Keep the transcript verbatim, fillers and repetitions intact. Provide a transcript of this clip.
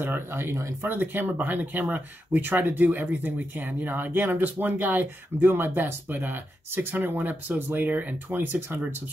That are, uh, you know, in front of the camera, behind the camera. We try to do everything we can. You know, again, I'm just one guy. I'm doing my best, but uh, six hundred one episodes later and twenty-six hundred subscribers.